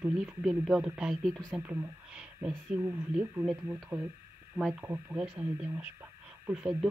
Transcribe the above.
D'olive ou bien le beurre de karité tout simplement. Mais si vous voulez, vous pouvez mettre votre pommade corporelle, ça ne dérange pas. Vous le faites deux.